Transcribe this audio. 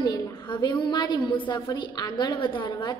હવે હું મારી મુસાફરી આગળ વધારવા.